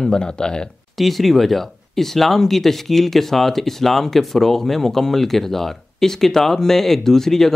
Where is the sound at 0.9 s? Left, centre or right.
Centre.